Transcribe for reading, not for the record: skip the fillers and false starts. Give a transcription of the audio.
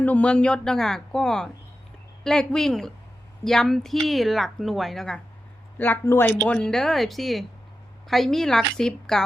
หนุ่มเมืองยศนะคะก็ เลขวิ่ง ย้ำที่หลักหน่วยนะคะ หลักหน่วยบนเด้อพี่ ใครมีหลัก10ก็